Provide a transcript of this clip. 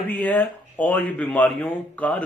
भी है और ये बीमारियों का।